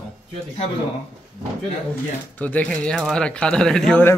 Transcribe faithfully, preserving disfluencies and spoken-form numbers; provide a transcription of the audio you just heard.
看不懂。तो देखें ये हमारा खाना रेडी हो रहा है।